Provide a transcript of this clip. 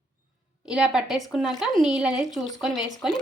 ఇలా పట్టేసుకున్నాక నీళ్ళు అనేది చూసుకొని వేసుకొని.